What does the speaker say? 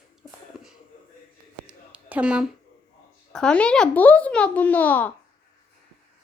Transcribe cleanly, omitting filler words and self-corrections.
Tamam. Kamera, bozma bunu.